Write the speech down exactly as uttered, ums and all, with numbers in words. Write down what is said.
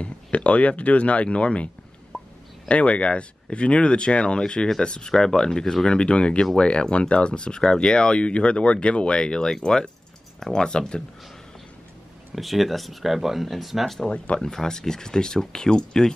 All you have to do is not ignore me. Anyway, guys, if you're new to the channel, make sure you hit that subscribe button because we're gonna be doing a giveaway at one thousand subscribers. Yeah, oh, you, you heard the word giveaway. You're like, what? I want something. Make sure you hit that subscribe button and smash the like button for Huskies because they're so cute. They're